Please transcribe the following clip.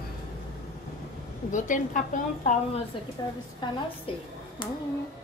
Vou tentar plantar umas aqui pra ver se vai nascer.